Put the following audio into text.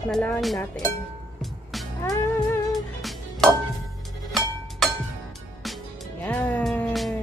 Na lang natin. Ah! Yan.